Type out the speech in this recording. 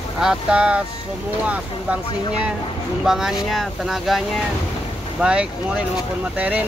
Atas semua sumbangsihnya, sumbangannya, tenaganya, baik moral maupun material.